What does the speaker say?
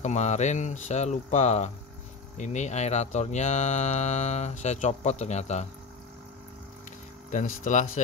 Kemarin saya lupa, ini aeratornya saya copot ternyata. Dan setelah